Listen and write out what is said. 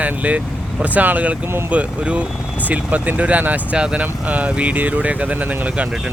Channel കുറച്ച് ആളുകൾക്ക് മുമ്പ് ഒരു ശില്പത്തിന്റെ ഒരു അനാച്ഛാദനം വീഡിയോയിലൂടെയൊക്കെ തന്നെ നിങ്ങൾ കണ്ടിട്ടുണ്ട്.